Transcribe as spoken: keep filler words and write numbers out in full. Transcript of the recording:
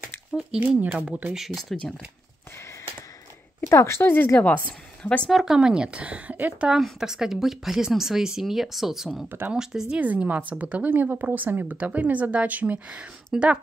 Ну, или неработающие студенты. Итак, что здесь для вас? Восьмерка монет. Это, так сказать, быть полезным своей семье, социуму, потому что здесь заниматься бытовыми вопросами, бытовыми задачами. Да, в